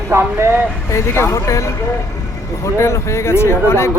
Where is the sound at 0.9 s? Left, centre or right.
Left.